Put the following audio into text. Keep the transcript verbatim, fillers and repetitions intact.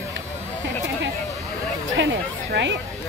Tennis, right?